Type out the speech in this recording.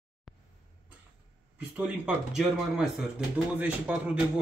Pistol impact German Meister de 24 de